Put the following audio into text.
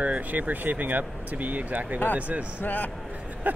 Shaper's shaping up to be exactly what this is.